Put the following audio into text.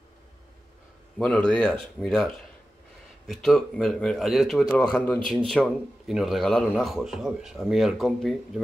Buenos días, mirad. Ayer estuve trabajando en Chinchón y nos regalaron ajos, ¿sabes? A mí y al compi, yo